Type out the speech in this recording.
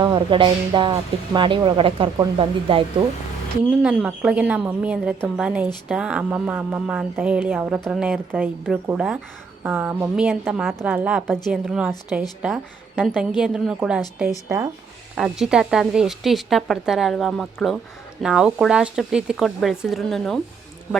ಹೊರಗಡೆಯಿಂದ ಪಿಕ್ ಮಾಡಿ ಒಳಗಡೆ ಕರ್ಕೊಂಡು ಬಂದಿದ್ದಾಯಿತು. ಇನ್ನು ನನ್ನ ಮಕ್ಕಳಿಗೆ ನಮ್ಮ ಮಮ್ಮಿ ಅಂದರೆ ತುಂಬಾ ಇಷ್ಟ. ಅಮ್ಮಮ್ಮ ಅಮ್ಮಮ್ಮ ಅಂತ ಹೇಳಿ ಅವ್ರ ಹತ್ರನೇ ಇರ್ತಾರೆ ಇಬ್ಬರು ಕೂಡ. ಮಮ್ಮಿ ಅಂತ ಮಾತ್ರ ಅಲ್ಲ, ಅಪ್ಪಾಜಿ ಅಂದ್ರೂ ಅಷ್ಟೇ ಇಷ್ಟ, ನನ್ನ ತಂಗಿ ಅಂದ್ರೂ ಕೂಡ ಅಷ್ಟೇ ಇಷ್ಟ. ಅಜ್ಜಿ ತಾತ ಅಂದರೆ ಎಷ್ಟು ಇಷ್ಟಪಡ್ತಾರೆ ಅಲ್ವಾ ಮಕ್ಕಳು. ನಾವು ಕೂಡ ಅಷ್ಟು ಪ್ರೀತಿ ಕೊಟ್ಟು ಬೆಳೆಸಿದ್ರು. ಬಟ್.